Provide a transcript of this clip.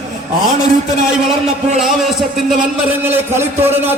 ആണൊരുത്തനായി വളർന്നപ്പോൾ ആവേശത്തിന്റെ വൻമരങ്ങളെ കളിത്തോടനാക്കി.